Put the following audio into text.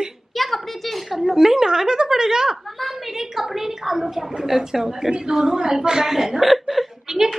क्या कपड़े चेंज कर लो? नहीं, नहाना तो पड़ेगा। मम्मा मेरे कपड़े निकाल लो क्या? अच्छा ओके। ये दोनों अल्फाबेट है ना? ठीक है।